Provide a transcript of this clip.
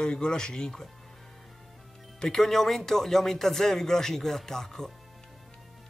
0,5. Perché ogni aumento gli aumenta 0,5 d'attacco.